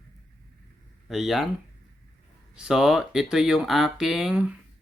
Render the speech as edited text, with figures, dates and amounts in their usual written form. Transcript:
Ayan. So, ito yung aking